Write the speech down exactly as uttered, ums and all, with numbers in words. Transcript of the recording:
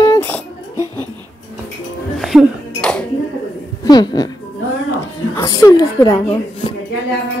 Así lo esperaba.